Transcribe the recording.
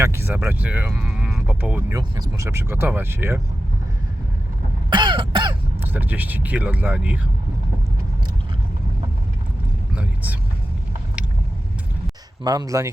Ziemniaki zabrać po południu, więc muszę przygotować je. 40 kilo dla nich. No nic. Mam dla nich.